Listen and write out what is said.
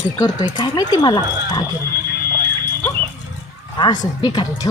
ते करतोय काय माहिती मला दागिना. असंच भिकारी ठेव.